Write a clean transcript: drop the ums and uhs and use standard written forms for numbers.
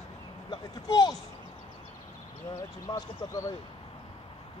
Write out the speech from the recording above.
Là, et tu pousses. Bien, et tu marches comme tu as travaillé.